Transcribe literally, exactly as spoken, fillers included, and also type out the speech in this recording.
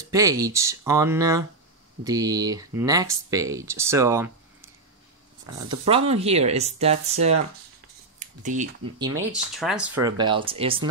Page on uh, the next page. So uh, the problem here is that uh, the image transfer belt is